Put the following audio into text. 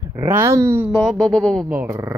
Rambo.